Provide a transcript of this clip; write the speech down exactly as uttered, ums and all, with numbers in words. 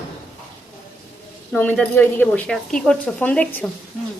নমিতা দিয়ে ওইদিকে বসে আছে। কি করছো? ফোন দেখছো?